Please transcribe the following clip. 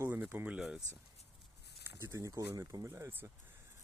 Ніколи не помиляються. Діти ніколи не помиляються.